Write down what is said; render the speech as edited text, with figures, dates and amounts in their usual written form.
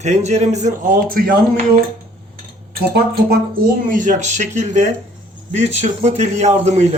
Tenceremizin altı yanmıyor. Topak topak olmayacak şekilde bir çırpma teli yardımıyla.